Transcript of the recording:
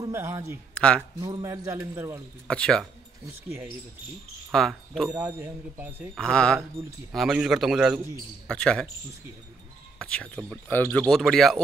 हाँ जी। हाँ, नूर महल जालंधर वालों की। अच्छा, उसकी है ये बछड़ी। हाँ, तो गजराज है उनके पास एक। हाँ। गजराज बुल की है। हाँ, मैं यूज करता हूँ गजराज को। जी जी। अच्छा है, उसकी है। अच्छा, तो जो बहुत बढ़िया।